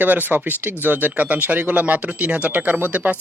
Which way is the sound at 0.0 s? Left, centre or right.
Right.